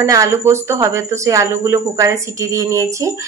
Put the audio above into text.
মানে আলু পোস্ত হবে, তো সেই আলুগুলো কুকারে সিটি দিয়ে নিয়েছি।